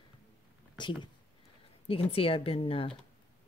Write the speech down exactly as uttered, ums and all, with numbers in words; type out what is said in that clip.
Teeth. You can see I've been uh,